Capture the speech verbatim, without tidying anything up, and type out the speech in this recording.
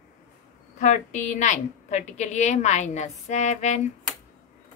Thirty nine, thirty के लिए minus seven.